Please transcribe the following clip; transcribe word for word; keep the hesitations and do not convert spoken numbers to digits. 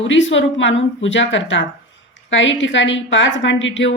गौरी स्वरूप मानून पूजा करतात. काही ठिकाणी पाच भांडी ठेवून.